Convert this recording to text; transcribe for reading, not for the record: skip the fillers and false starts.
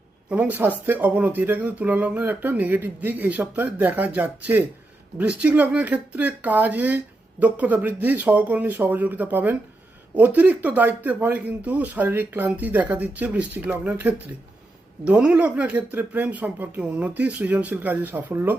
এবং স্বাস্থ্যে অবনতি, এটা কিন্তু তুলা লগ্নের একটা নেগেটিভ দিক এই সপ্তাহে দেখা যাচ্ছে। বৃশ্চিক লগ্নের ক্ষেত্রে কাজে দক্ষতা বৃদ্ধি, সহকর্মী সহযোগিতা পাবেন। অতিরিক্ত দায়িত্বের ফলে কিন্তু শারীরিক ক্লান্তি দেখা দিচ্ছে বৃশ্চিক লগ্নের ক্ষেত্রে। ধনু লগ্নের ক্ষেত্রে প্রেম সম্পর্কে উন্নতি, সৃজনশীল কাজে সাফল্য।